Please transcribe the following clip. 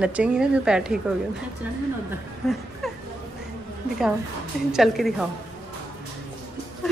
नचेंगी ना जो पैर ठीक हो गया। दिखाओ, चल के दिखाओ।